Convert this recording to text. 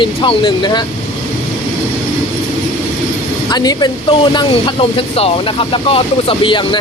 ช่องหนึ่งนะฮะ อันนี้เป็นตู้นั่งพัดลมชั้น2นะครับ แล้วก็ตู้เสบียงนะ